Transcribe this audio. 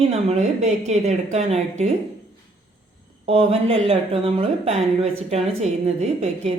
നമ്മൾ ബേക്ക് ചെയ്തെടുക്കാനായിട്ട് ഓവനിലല്ല കേട്ടോ, നമ്മൾ പാനിൽ വെച്ചിട്ടാണ് ചെയ്യുന്നത്. ബേക്ക്.